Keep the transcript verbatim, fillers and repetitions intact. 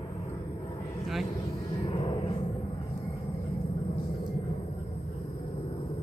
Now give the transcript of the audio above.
Ouais.